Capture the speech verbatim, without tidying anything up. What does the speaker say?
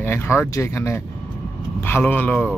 I heard যে এখানে ভালো ভালো।